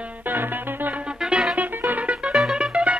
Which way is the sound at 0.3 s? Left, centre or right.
Right.